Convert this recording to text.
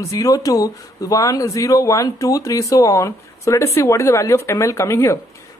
0 to 1, 0, 1, 2, 3, so on. So let us see what is the value of ML coming here.